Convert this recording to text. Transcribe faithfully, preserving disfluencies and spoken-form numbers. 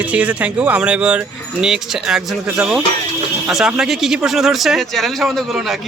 ঠিক আছে, thank you. আমরা এবার নেক্সট একজনকে যাবো। আচ্ছা, আপনাকে কি কি প্রশ্ন ধরছে? চ্যানেল সম্বন্ধে বলো না।